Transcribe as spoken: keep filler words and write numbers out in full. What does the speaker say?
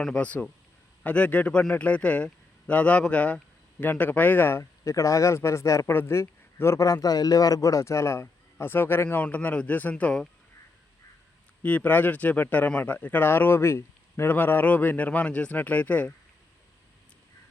Bus. అదే gate పడినట్లయితే దాదాపుగా గంటకు పైగా ఇక్కడ ఆగాల్సిన పరిస్థితి ఏర్పడుద్ది. దూర ప్రాంతాలు వెళ్ళే వారికి కూడా చాలా అసౌకర్యంగా ఉంటుందనే ఉద్దేశంతో ఈ ప్రాజెక్ట్ చేపట్టారన్నమాట. ఇక్కడ ఆర్ఓబి నిడమర్రు ఆర్ఓబి నిర్మాణం చేసినట్లయితే.